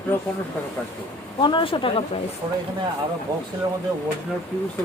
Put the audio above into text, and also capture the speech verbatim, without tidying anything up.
পনেরোশো টাকা প্রাইস। পনেরোশো টাকা প্রাইস। পরে এখানে আরো বক্সের মধ্যে অরিজিনাল পিউর।